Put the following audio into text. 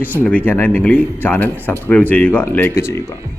ലഭിക്കാനായി നിങ്ങൾ ഈ ചാനൽ സബ്സ്ക്രൈബ് ചെയ്യുക, ലൈക്ക് ചെയ്യുക.